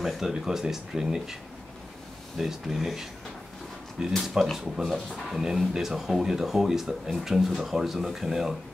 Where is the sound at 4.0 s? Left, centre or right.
Centre.